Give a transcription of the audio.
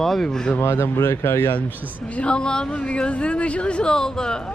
Abi burada madem buraya kadar gelmişiz. Bir canlandım, bir gözlerin ışıl ışıl oldu.